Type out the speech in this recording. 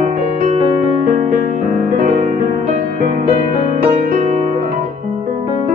(no speech)